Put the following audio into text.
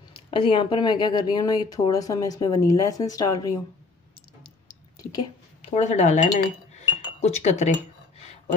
अच्छा, यहाँ पर मैं क्या कर रही हूँ ना, ये थोड़ा सा मैं इसमें वनीला एसेंस डाल रही हूँ, ठीक है, थोड़ा सा डाला है मैंने, कुछ कतरे। और